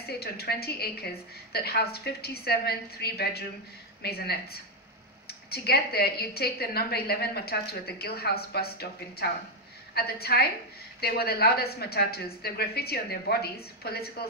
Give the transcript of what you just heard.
Estate on 20 acres that housed 57 three-bedroom maisonettes. To get there, you'd take the number 11 matatu at the Gill House bus stop in town. At the time, they were the loudest matatus, the graffiti on their bodies, political